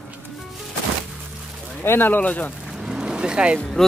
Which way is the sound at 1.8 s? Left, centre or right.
Left.